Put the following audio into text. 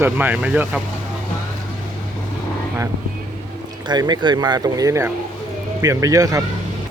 กิดใหม่มาเยอะครับ มา ใครไม่เคยมาตรงนี้เนี่ย เปลี่ยนไปเยอะครับ